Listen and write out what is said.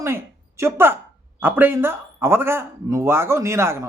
ఉన్నాయి, చెప్తా. అప్పుడైందా? అవదగా. నువ్వు ఆగవు, నేను ఆగను.